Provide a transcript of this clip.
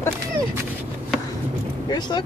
You're so